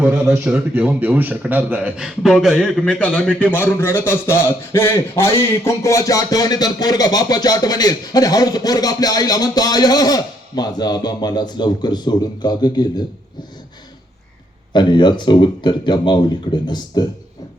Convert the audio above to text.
पोराला शर्ट घेऊन देऊ शकणार नाही. दोघं एकमेकाला मिठी मारून रडत असतात. हे आई कुंकवाच्या आठवणीत आणि पोरगा बापाच्या आठवणीत. आणि हळूच पोरगा आपल्या आईला म्हणतो, आय, माझा आबा मलाच लवकर सोडून का ग गेलं? आणि याचं उत्तर त्या माऊलीकडे नसतं.